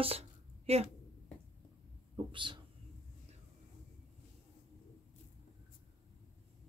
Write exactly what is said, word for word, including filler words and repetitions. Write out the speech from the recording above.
Here. Oops.